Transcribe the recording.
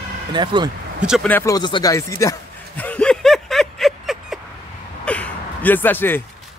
In that floor. Hitch up in that floor just a guy. See that? Yes, Sashay.